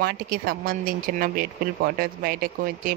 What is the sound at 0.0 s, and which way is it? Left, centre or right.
Speech, right.